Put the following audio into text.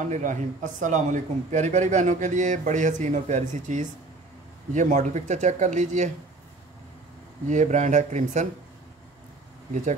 रहीम। अस्सलाम वालेकुम। प्यारी प्यारी बहनों के लिए बड़ी हसीन और प्यारी सी चीज़। ये model picture check कर लीजिए। ये ब्रांड है क्रिम्सन, ये चेक।